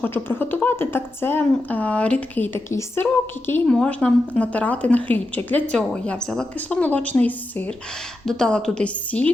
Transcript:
Хочу приготувати, так це рідкий такий сирок, який можна натирати на хлібчик. Для цього я взяла кисломолочний сир, додала туди сіль.